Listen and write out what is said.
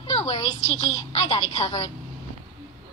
No worries, Tiki. I got it covered.